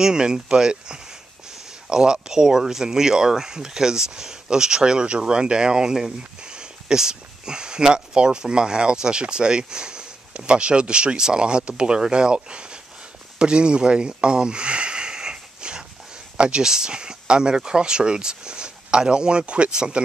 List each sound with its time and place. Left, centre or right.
0.0 s speech: centre
13.4 s a sound: centre
16.3 s speech: right